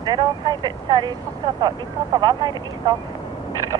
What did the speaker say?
05 Charlie Foxtrot, report 1 mile east.